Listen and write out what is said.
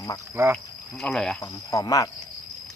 หมักนะ อร่อยอ่ะ หอมหอมมาก